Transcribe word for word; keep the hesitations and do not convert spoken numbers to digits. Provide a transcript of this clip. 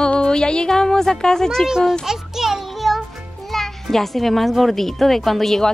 Ya llegamos a casa, chicos. Es que la... Ya se ve más gordito de cuando llegó.